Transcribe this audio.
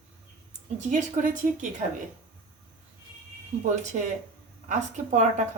জিজ্ঞেস করেছি কি খাবে, বলছে আজকে পরোটা।